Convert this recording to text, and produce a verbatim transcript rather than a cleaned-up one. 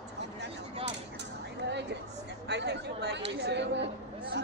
I think you leg me too.